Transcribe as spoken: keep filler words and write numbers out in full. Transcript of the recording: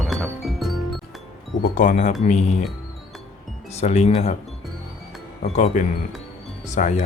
นะครับ อุปกรณ์นะครับมี สลิงนะครับ แล้วก็เป็น สายยาง